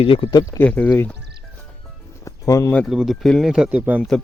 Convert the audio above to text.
જે તપકે છે જોઈ. ફોનમાં એટલું બધું ફીલ નહીં થતું, પણ આમ.